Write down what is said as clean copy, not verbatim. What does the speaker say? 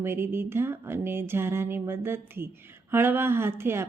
ઉમેરી દીધા અને ઝારાની મદદથી હળવા હાથે.